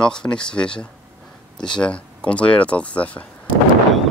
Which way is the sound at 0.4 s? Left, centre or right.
Centre.